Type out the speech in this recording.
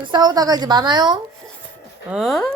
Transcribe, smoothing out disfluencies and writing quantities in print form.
싸우다가 이제 많아요? 어?